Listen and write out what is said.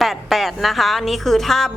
88 นะคะอันนี้คือถ้า